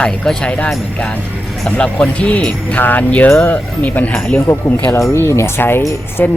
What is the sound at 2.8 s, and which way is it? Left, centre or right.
Speech, left.